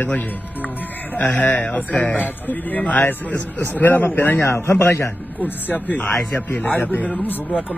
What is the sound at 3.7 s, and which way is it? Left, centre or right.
A man's voice, left.